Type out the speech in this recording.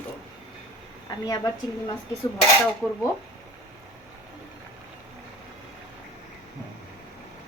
আমি আবার চিংড়ি মাছ কিছু ভর্তাও করব।